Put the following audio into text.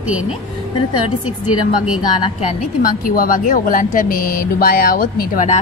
තියෙන්නේ. එතන 36 ඩිරම් වගේ ගාණක් යන්නේ. ඉතින් මං කිව්වා වගේ ඔයගලන්ට මේ ඩුබායි ආවොත් මීට වඩා.